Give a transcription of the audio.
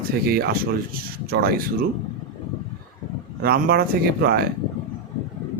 থেকেই আসল চড়াই শুরু। রামবাড়া থেকে প্রায়